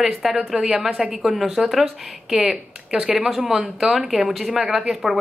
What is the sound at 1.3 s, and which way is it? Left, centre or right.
A woman's voice, centre.